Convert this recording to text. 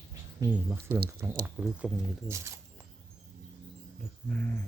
นี่มะเฟืองกำลังออกลูกตรงนี้ด้วย รสมาก